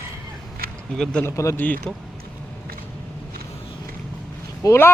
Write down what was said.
Ang ganda na pala dito. Ula!